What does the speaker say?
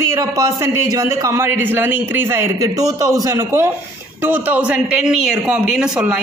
0% வந்து கமாடிட்டிஸில் வந்து இன்க்ரீஸ் ஆகிருக்கு 2000க்கும் 2010 இயர்க்கும் அப்படின்னு சொல்லலாம்.